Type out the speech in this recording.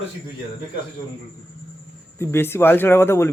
সিদ্ধ হয়ে যাবে, বেকার সে। তুই বেশি বাল ছেঁড়া কথা বলবি।